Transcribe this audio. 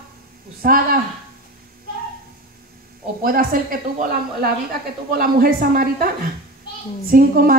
usada. O puede ser que tuvo la vida que tuvo la mujer samaritana. Cinco